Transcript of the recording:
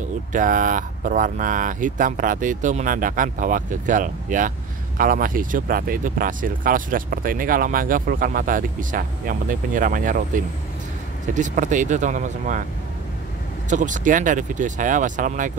Udah berwarna hitam berarti itu menandakan bahwa gagal ya. Kalau masih hijau berarti itu berhasil. Kalau sudah seperti ini, kalau mangga Vulkan Matahari bisa, yang penting penyiramannya rutin. Jadi seperti itu teman-teman semua. Cukup sekian dari video saya. Wassalamualaikum.